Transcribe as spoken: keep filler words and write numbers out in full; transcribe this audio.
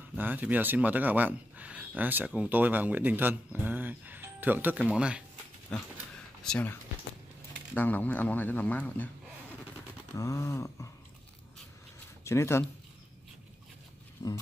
Đấy, thì bây giờ xin mời tất cả các bạn đấy, sẽ cùng tôi và Nguyễn Đình Thân đấy, thưởng thức cái món này. Đó, xem nào. Đang nóng này, ăn món này rất là mát các bạn nhé. Đó. Chín hết Thân. Ừ.